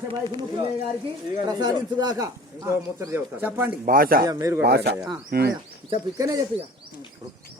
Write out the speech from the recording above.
పుల్లయ్య గారికి ప్రసాదించుగాక. ఇంకో ముచ్చట చెబుతాను. చెప్పండి. భాష. అయ్యా, మీరు కూడా భాష. రండి అయ్యా. చెప్పు, ఇక్కడనే చెప్పు ఇక.